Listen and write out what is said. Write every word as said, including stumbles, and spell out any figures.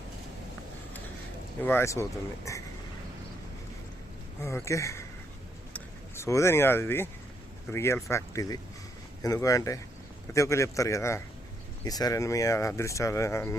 Voice పోతుంది. Okay, సోదని కాదు ఇది, రియల్ ఫ్యాక్ట్ ఇది. ఎందుకంటే ప్రతి ఒక్కరు చెప్తారు కదా, ఈసారి మీ అదృష్టాలు.